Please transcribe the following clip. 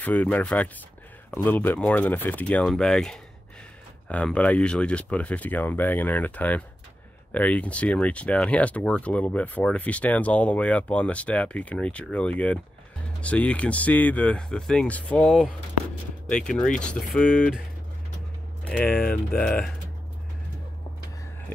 Food. Matter of fact, a little bit more than a 50-gallon bag. But I usually just put a 50-gallon bag in there at a time. There you can see him reach down. He has to work a little bit for it. If he stands all the way up on the step, he can reach it really good. So you can see the thing's full. They can reach the food, and